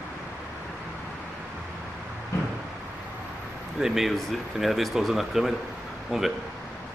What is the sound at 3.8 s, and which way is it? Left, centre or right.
Speech, centre.